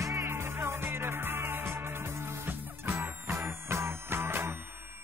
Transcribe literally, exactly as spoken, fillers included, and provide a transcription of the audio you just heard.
There's no need to.